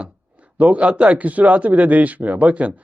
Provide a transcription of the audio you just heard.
Hatta küsuratı bile değişmiyor. Bakın.